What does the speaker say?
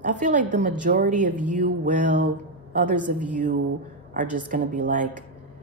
I feel like the majority of you will, others of you are just going to be like,